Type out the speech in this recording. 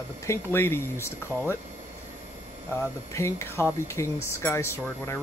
The Pink Lady used to call it. The pink Hobby King Skysword. When I